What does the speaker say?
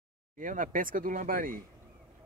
Eu na pesca do lambari.